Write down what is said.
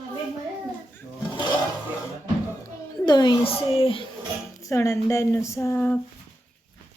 દહીં છે, ચણાની દાળનું શાક.